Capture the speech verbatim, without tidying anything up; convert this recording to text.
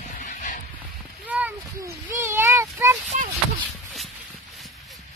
Pronti, via, partenza!